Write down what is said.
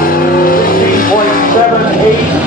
16.78.